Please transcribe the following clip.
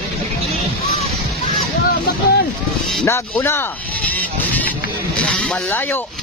Naguna. Malayo.